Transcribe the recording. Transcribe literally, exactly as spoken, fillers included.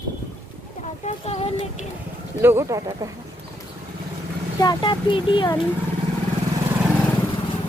टाटा का है लेकिन लोगो टाटा का है। टाटा पीडीएन।